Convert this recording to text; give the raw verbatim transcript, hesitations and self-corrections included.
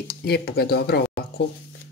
Lijepo ga dobro ovako.